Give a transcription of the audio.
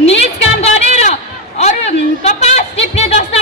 निज काम गरेर अरू कपास टिप्ने जस्ता।